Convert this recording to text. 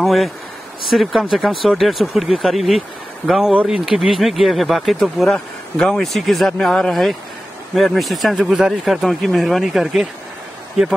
है, सिर्फ कम से कम 100-150 फुट के करीब ही गांव और इनके बीच में गैप है, बाकी तो पूरा गांव इसी के साथ में आ रहा है। मैं एडमिनिस्ट्रेशन से गुजारिश करता हूं कि मेहरबानी करके ये।